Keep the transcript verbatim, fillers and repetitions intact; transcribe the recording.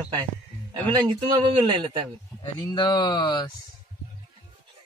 ᱱᱟᱯᱟᱭ᱾ ᱟᱹᱵᱤᱱᱟᱜ ᱧᱩᱛᱩᱢ ᱢᱟ ᱵᱟᱹᱵᱤᱱ ᱞᱟᱹᱭ ᱞᱮᱫ ᱛᱟᱵᱤᱱ᱾ ᱟᱹᱞᱤᱧ ᱫᱚ।